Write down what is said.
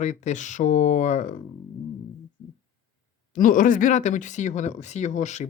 Що ну, розбиратимуть всі його ошибки.